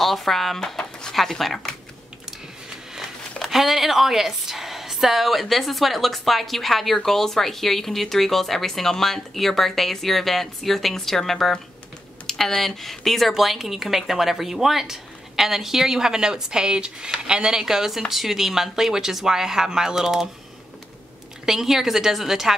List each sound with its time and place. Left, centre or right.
0.0 s speech: centre
0.8 s a sound: centre
1.1 s speech: centre
3.4 s a woman's voice: centre
21.5 s speech: centre